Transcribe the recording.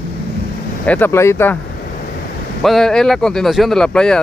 Esta playita, bueno, es la continuación de la playa